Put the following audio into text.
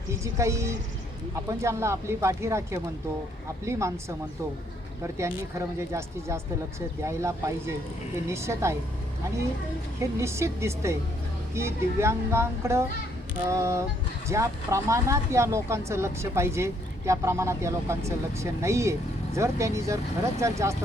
ही जी काही आपण ज्यांना आपली पाठीराखे म्हणतो, आपली माणसं म्हणतो, तर त्यांनी खरं म्हणजे जास्तीत जास्त लक्ष द्यायला पाहिजे, हे निश्चित आहे. आणि हे निश्चित दिसतंय की दिव्यांगांकडं ज्या प्रमाणात या लोकांचं लक्ष पाहिजे त्या प्रमाणात या लोकांचं लक्ष नाही आहे. जर त्यांनी जर खरंच जर जास्त